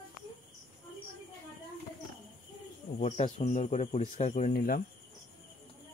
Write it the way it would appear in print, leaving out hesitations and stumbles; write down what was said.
উপরটা সুন্দর করে পরিষ্কার করে নিলাম।